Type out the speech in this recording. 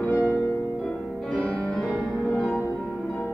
(no speech)